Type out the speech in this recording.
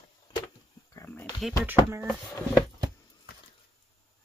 Grab my paper trimmer.